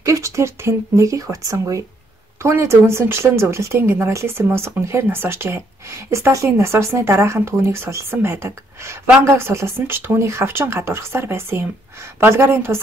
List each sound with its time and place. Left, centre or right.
0.0 s speech: right